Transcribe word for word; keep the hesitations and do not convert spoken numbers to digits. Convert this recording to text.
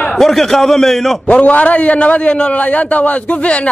Warka qaadamayno. Warwaare iyo nabad iyo nolol ayaanta waa isku fiicna.